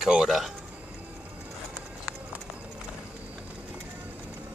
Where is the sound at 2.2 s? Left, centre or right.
Right.